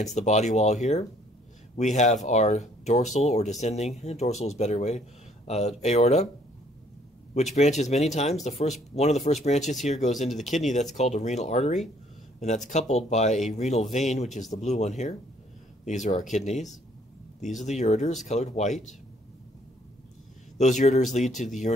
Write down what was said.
Against the body wall here, we have our dorsal or descending, dorsal is a better way, aorta, which branches many times. One of the first branches here goes into the kidney. That's called a renal artery, and that's coupled by a renal vein, which is the blue one here. These are our kidneys. These are the ureters, colored white. Those ureters lead to the